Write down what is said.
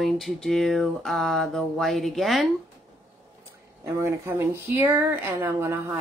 Going to do the white again, and we're going to come in here and I'm going to